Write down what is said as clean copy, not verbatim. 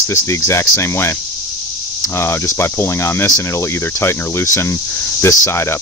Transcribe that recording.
This the exact same way, just by pulling on this, and it'll either tighten or loosen this side up.